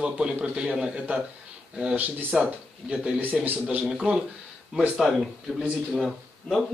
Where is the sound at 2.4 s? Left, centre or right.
Right.